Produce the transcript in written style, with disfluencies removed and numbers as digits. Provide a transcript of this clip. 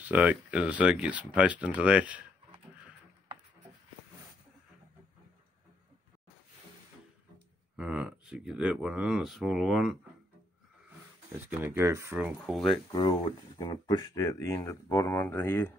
So, as I say, get some paste into that. Alright, so get that one in, the smaller one. It's going to go through and call that grill, which is going to push down the end of the bottom under here.